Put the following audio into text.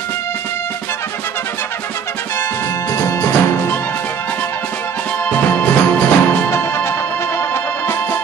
(no speech)